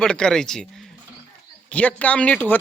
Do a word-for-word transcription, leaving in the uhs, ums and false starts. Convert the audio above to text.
करायची. एक काम नीट होत.